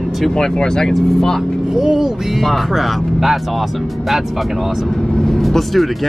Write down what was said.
2.4 seconds. Fuck. Holy crap. That's awesome. That's fucking awesome. Let's do it again.